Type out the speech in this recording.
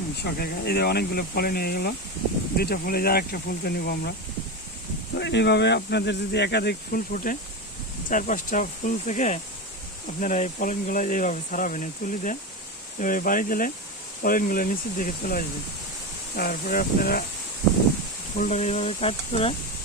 শখের গাছ। এই যে অনেকগুলো পলেন হয়ে গেল, দুইটা ফুলে যে আরেকটা ফুল তো নিব আমরা। তো এইভাবে আপনাদের যদি একাধিক ফুল ফোটে, 4-5টা ফুল থেকে আপনারা এই পলেনগুলো এইভাবে ছাড়াবেন, এই তুলি দিয়ে এভাবে বাড়ি দিলে পলেনগুলো নিচের দিকে চলে আসবে। তারপরে আপনারা ফুলটাকে এইভাবে কাট করে।